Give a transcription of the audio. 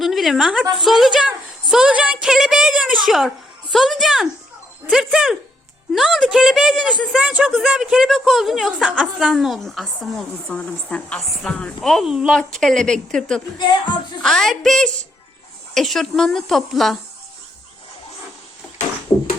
Bilemiyorum. Aha, solucan, solucan kelebeğe dönüşüyor. Solucan, tırtıl. Ne oldu, kelebeğe dönüştün? Sen çok güzel bir kelebek oldun yoksa aslan mı oldun? Aslan oldun sanırım sen. Aslan. Allah, kelebek tırtıl. Bir de aksesuar. Alpiş. Eşortmanını topla.